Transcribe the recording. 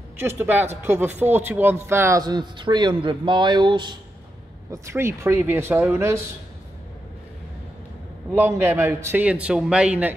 Just about to cover 41,300 miles. Three previous owners. Long MOT until May next.